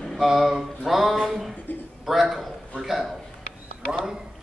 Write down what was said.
Ron Brackle. Ron?